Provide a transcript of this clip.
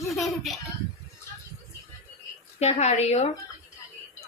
क्या खा रही हो?